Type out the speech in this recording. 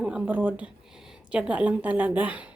Abroad. Tiyaga lang talaga.